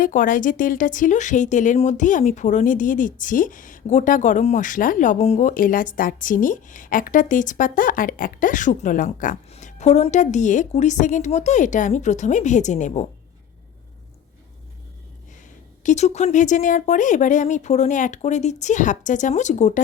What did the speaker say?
কড়াই যে তেলটা ছিল সেই তেলের মধ্যেই আমি ফোড়নে দিয়ে দিচ্ছি গোটা গরম মশলা, লবঙ্গ, এলাচ, দারচিনি, একটা তেজপাতা আর একটা শুকনো লঙ্কা। ফোড়নটা দিয়ে 20 সেকেন্ড মতো এটা আমি প্রথমে ভেজে নেব। কিছুক্ষণ ভেজে নেওয়ার পরে এবারে আমি ফোড়নে অ্যাড করে দিচ্ছি হাফ চা চামচ গোটা